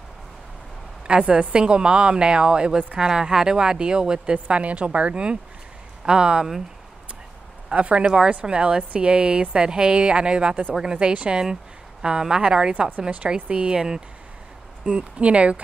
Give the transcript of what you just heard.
As a single mom now, it was kind of, how do I deal with this financial burden? A friend of ours from the LSTA said, hey, I know about this organization. I had already talked to Miss Tracy and, you know,